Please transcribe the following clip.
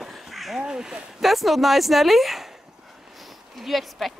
That's not nice, Nelly. Did you expect